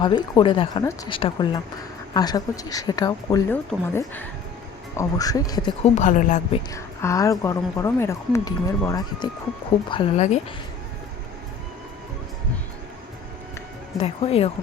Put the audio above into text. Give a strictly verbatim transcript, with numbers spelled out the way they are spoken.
ভাবেই করে দেখানোর চেষ্টা করলাম। আশা করছি সেটাও করলেও তোমাদের অবশ্যই খেতে খুব ভালো লাগবে। আর গরম গরম এরকম ডিমের বড়া খেতে খুব খুব ভালো লাগে। দেখো এরকম।